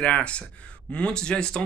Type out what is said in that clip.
Graça. Muitos já estão